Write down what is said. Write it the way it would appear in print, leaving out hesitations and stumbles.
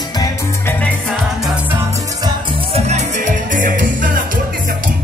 Mete y saca, saca, saca y mete. Se apunta la puerta y se apunta.